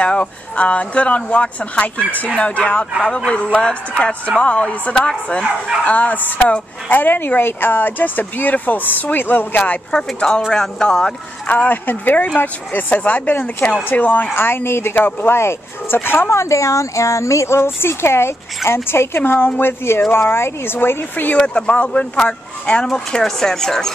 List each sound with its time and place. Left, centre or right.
0.0 s speech: left
5.9 s speech: left
9.8 s speech: centre
11.4 s speech: left
14.3 s speech: left
16.3 s speech: left
21.4 s speech: left